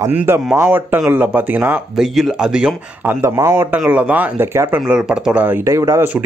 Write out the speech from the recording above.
அந்த மாவட்டங்களில் பார்த்தீங்கன்னா வெயில் அதிகம். அந்த மாவட்டங்களில் தான் இந்த கேப்டன் மில்லர் படத்தோட இடைவிடாத ஷூட்டிங்.